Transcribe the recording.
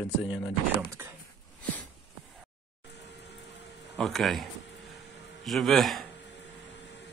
Kręcenie na dziesiątkę. Ok. Żeby